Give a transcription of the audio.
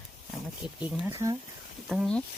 เอามาเก็บอีกนะคะ ตรงนี้